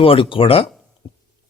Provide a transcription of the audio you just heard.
వాడికి కూడా.